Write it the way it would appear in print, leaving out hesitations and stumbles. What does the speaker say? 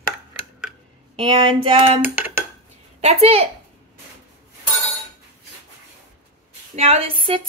And that's it. Now this sits